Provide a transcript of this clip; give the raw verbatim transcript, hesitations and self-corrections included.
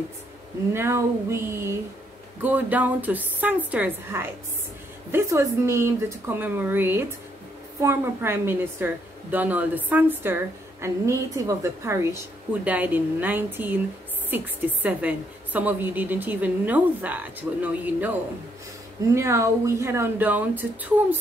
Now we go down to Sangster's Heights. This was named to commemorate former Prime Minister Donald Sangster, a native of the parish who died in nineteen sixty-seven. Some of you didn't even know that, but now you know. Now we head on down to Tombstone.